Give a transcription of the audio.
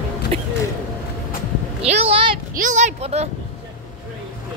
You lied, brother.